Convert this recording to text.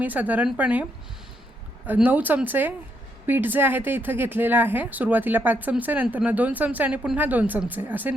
मी साधारणपणे 9 चमचे पीठ जे आहे ते इथं घेतलेलं आहे. सुरुवातीला 5 चमचे, नंतर 2 चमचे आणि पुन्हा 2 चमचे असे.